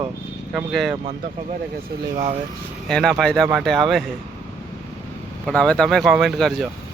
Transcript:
કેમ કે મને તો ખબર છે કે શું લેવા આવે, એના ફાયદા માટે આવે છે. પણ હવે તમે કોમેન્ટ કરજો.